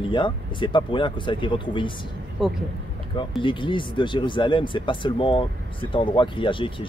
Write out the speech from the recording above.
Lien, et c'est pas pour rien que ça a été retrouvé ici. Ok. D'accord. L'église de Jérusalem, c'est pas seulement cet endroit grillagé qui est